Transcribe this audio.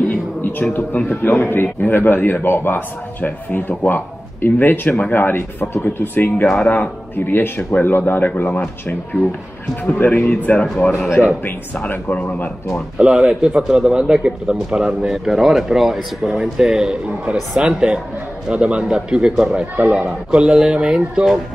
I 180 km mi verrebbe da dire, boh, basta, cioè, è finito qua. Invece magari il fatto che tu sei in gara ti riesce quello a dare quella marcia in più per poter iniziare a correre e pensare ancora a una maratona. Allora, beh, tu hai fatto una domanda che potremmo parlarne per ore, però è sicuramente interessante, è una domanda più che corretta. Allora, con l'allenamento